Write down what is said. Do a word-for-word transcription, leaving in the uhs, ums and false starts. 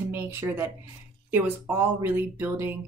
To make sure that it was all really building.